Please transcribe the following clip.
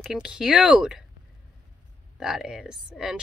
Cute that is. And